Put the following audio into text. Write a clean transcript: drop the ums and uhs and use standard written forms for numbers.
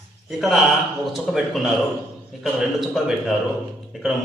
ఇక్కడ ఒక చుక్క పెట్టుకున్నారు, ఇక్కడ రెండు చుక్కలు పెట్టారు, ఇక్కడ.